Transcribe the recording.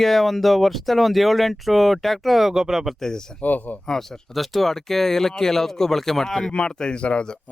ಒಂದು ವರ್ಷದಲ್ಲಿ ಒಂದು 7-8 ಟ್ರ್ಯಾಕ್ಟರ್ ಗೊಬ್ಬರ ಬರ್ತಾ ಇದೆ ಸರ್. ಓಹೋ. ಹೌದು ಸರ್. ಅದಷ್ಟು ಅಡಕೆ, ಏಲಕ್ಕಿ ಎಲ್ಲದಕ್ಕೂ ಬಳಕೆ ಮಾಡ್ತೀರಿ? ಮಾಡ್ತಾ ಇದೀನಿ ಸರ್, ಹೌದು.